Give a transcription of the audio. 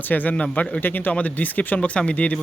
Agent number, ওইটা কিন্তু আমাদের ডিসক্রিপশন বক্সে আমি দিয়ে দিব।